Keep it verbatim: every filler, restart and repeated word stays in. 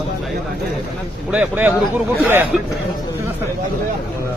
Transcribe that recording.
पुढे या, पुढे या, गुरु गुरु गुरु, पुढे या.